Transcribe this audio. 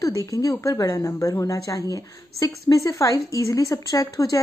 तो देखेंगे ऊपर बड़ा नंबर होना चाहिए। 6 में से 5 इजीली सब्ट्रैक्ट हो जाए।